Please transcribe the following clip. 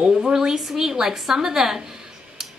Overly sweet. Like some of the